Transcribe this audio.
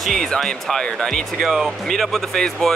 Jeez, I am tired. I need to go meet up with the FaZe Boys.